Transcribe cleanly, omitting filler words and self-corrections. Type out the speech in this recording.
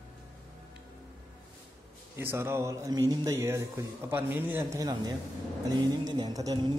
ایہہ سارا آل ایلومینیم دا ہی ہے۔ دیکھو جی، آپاں ایلومینیم دی لینتھ ہی لاؤندے آ، ایلومینیم دی لینتھ تے ایلومینیم۔